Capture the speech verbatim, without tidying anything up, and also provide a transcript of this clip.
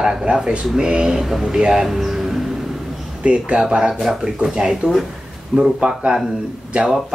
Paragraf resume, kemudian tiga paragraf berikutnya itu merupakan jawaban.